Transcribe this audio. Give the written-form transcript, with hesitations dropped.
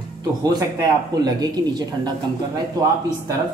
तो हो सकता है आपको लगे कि नीचे ठंडा कम कर रहा है, तो आप इस तरफ।